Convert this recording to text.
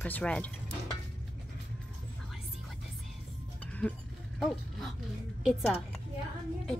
Press red. I want to see what this is. Oh, it's a.